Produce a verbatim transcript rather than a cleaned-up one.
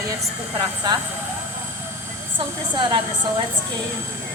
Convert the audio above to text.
Współpraca sołtysa Rady Sołeckiej.